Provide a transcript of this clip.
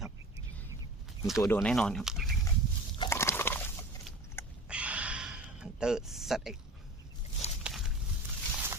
ครับ มีตัวโดนแน่นอนครับ Hunter ZX.